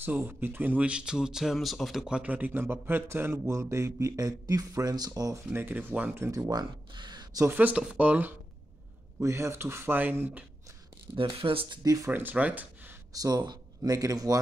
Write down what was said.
So between which two terms of the quadratic number pattern will there be a difference of negative 121? So first of all, we have to find the first difference, right? So negative 1.